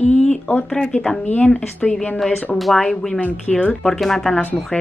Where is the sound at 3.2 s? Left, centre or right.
Left.